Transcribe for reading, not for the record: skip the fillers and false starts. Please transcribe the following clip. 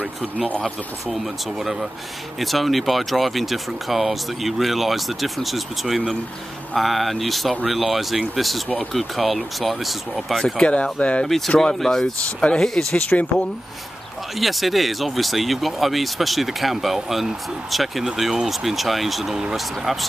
It could not have the performance or whatever. It's only by driving different cars that you realise the differences between them, and you start realising this is what a good car looks like, this is what a bad car. So get out there, I mean, drive loads. And is history important? Yes, it is, obviously. You've got, I mean, especially the cambelt and checking that the oil's been changed and all the rest of it.